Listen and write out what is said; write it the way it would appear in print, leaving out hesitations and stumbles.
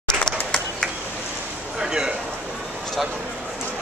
Very good.